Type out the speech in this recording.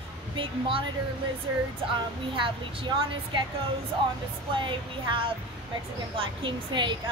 Big monitor lizards. We have Leachianus geckos on display. We have Mexican black king snake.